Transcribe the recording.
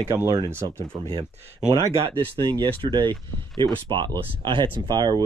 I'm learning something from him. And when I got this thing yesterday, it was spotless. I had some firewood.